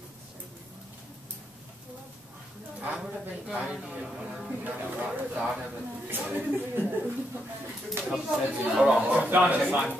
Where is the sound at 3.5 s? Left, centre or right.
Centre.